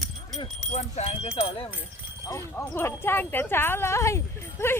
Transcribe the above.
กวนสางจะสอเริ่มนี่เอา ปวดช่างแต่เช้าเลยเฮ้ย